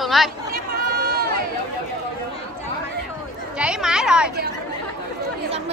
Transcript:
Ơi. Cháy máy rồi.